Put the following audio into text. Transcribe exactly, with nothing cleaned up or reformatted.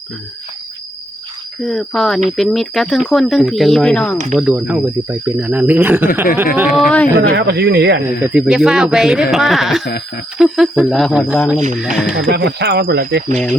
คือพ่อนี่เป็นมิตรกับทั้งคนทั้งผี จังน้อย พี่น้อง บ่โดนเฮาก็สิไปเป็นอันนั้นนึง โอ้ย นะครับก็สิอยู่นี่กัน ก็สิไป อย่า อยู่ ฟ้าวไปเด้อพ่อ คนละฮอดว่างมันนี่แหละ ฮอดว่าฮอดเช้ามันพุ่นละติ แม่น